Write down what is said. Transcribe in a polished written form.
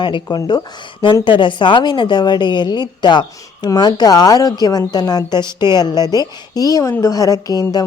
ಮಾಡಿಕೊಂಡು ನಂತರ ಸಾವಿನ ದವಡೆಯಲ್ಲಿದ್ದ ಮಗ ಆರೋಗ್ಯವಂತನಾದಷ್ಟೇ ಅಲ್ಲದೆ ಈ ಒಂದು ಹರಕೆಯಿಂದ.